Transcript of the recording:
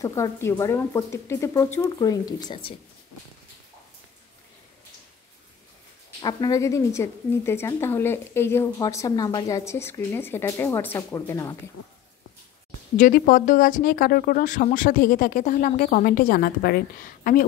Tuber এবং প্রত্যেকটিতে প্রচুর growing tips আছে। আপনারা যদি নিতে চান তাহলে এই যে হোয়াটসঅ্যাপ নাম্বার যাচ্ছে স্ক্রিনে, সেটাতে হোয়াটসঅ্যাপ করবেন আমাকে। যদি পদ্ম গাছ নিয়ে কারোর কোনো সমস্যা থেকে থাকে তাহলে আমাকে কমেন্টে জানাতে পারেন। আমি।